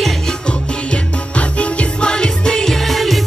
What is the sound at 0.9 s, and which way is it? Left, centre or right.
Music, left.